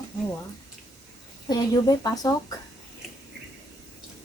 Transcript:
Oo ah. Kuya Jube, pasok.